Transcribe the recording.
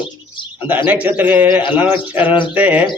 ಅಂದ್ರೆ ಅನಕ್ಷರತೆ.